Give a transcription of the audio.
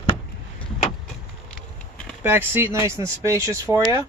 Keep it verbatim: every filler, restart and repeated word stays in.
Back seat nice and spacious for you.